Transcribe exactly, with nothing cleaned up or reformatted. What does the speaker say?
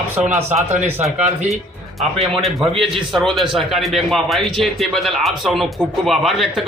આપ સૌના સાથ અને સહકારથી આપે અમને ભવ્ય જીત સર્વોદય સહકારી બેંકમાં અપાવી છે, તે બદલ આપ સૌનો ખૂબ ખૂબ આભાર વ્યક્ત.